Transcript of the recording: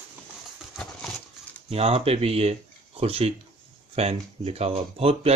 यहाँ पे भी ये खुर्शीद फ़ैन लिखा हुआ, बहुत प्यारी।